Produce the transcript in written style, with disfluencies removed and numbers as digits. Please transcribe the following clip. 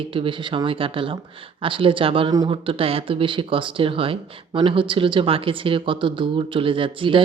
একটু বেশি সময় কাটালাম। আসলে যাবার মুহূর্তটা এত বেশি কষ্টের হয়, মনে হচ্ছিল যে মাকে ছেড়ে কত দূর চলে যাচ্ছি। বিদায়।